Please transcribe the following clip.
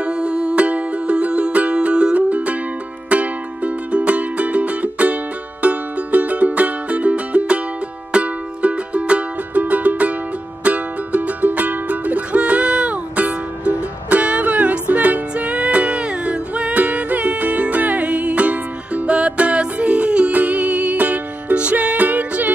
The clouds never expected when it rains, but the sea changes.